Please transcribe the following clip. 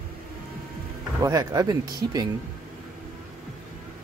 Well, heck, I've been keeping